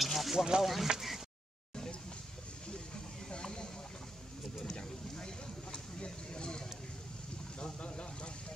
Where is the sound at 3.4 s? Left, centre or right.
Left.